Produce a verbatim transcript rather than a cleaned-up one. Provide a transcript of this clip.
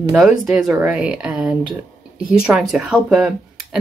Knows Desiree and he's trying to help her.